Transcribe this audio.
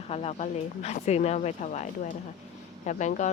คะ เราก็เลยมาซื้อน้ำไปถวายด้วยนะคะแต่แบงก์ก็